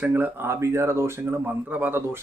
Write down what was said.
ആഭിചാര ദോഷങ്ങൾ, മന്ത്രവാദ ദോഷങ്ങൾ.